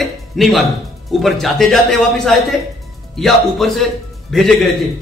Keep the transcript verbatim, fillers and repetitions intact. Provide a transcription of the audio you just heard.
नहीं मालूम, ऊपर जाते जाते वापस आए थे या ऊपर से भेजे गए थे।